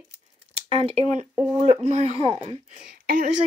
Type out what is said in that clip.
And it went all up my arm. And it was like.